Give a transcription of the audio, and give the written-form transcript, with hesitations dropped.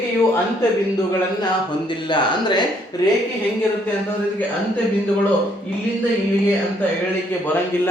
ರೇಖೆಯು ಅಂತ್ಯ ಬಿಂದುಗಳನ್ನ ಹೊಂದಿಲ್ಲ. ಅಂದ್ರೆ ರೇಖೆ ಹೆಂಗಿರುತ್ತೆ ಅಂತಂದ್ರೆ ಇದಕ್ಕೆ ಅಂತ್ಯ ಬಿಂದುಗಳು ಇಲ್ಲಿಂದ ಇಲ್ಲಿಗೆ ಅಂತ ಹೇಳಲಿಕ್ಕೆ ಬರಂಗಿಲ್ಲ.